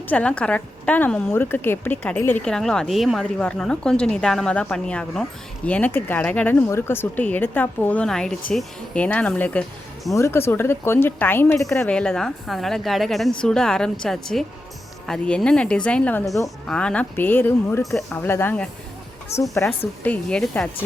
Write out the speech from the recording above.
எல்லாம் கரெக்டாக நம்ம முறுக்குக்கு எப்படி கடையில் விற்கிறாங்களோ அதே மாதிரி வரணும்னா கொஞ்சம் நிதானமாக தான் பண்ணி ஆகணும். எனக்கு கடகடன்னு முறுக்கை சுட்டு எடுத்தால் போதும்னு ஆயிடுச்சு. ஏன்னா நம்மளுக்கு முறுக்கு சுடுறது கொஞ்சம் டைம் எடுக்கிற வேலை தான். அதனால் கடகடன்னு சுட ஆரம்பித்தாச்சு. அது என்னென்ன டிசைனில் வந்ததோ, ஆனால் பேர் முறுக்கு அவ்வளோதாங்க. சூப்பராக சுட்டு எடுத்தாச்சு.